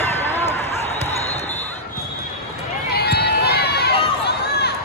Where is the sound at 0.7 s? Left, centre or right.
Left.